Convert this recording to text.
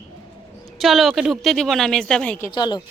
চলো, ওকে ঢুকতে দিব না মেজদা ভাইকে, চলো।